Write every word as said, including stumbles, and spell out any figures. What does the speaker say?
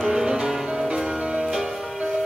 (no speech)